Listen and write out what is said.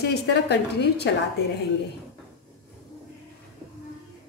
इस तरह कंटिन्यू चलाते रहेंगे।